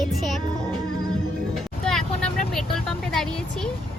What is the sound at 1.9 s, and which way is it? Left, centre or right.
Speech, centre.